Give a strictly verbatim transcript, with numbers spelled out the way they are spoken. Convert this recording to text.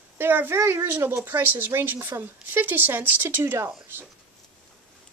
There are very reasonable prices ranging from fifty cents to two dollars.